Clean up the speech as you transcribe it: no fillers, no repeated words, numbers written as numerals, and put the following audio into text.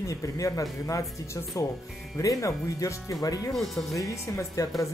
Примерно 12 часов. Время выдержки варьируется в зависимости от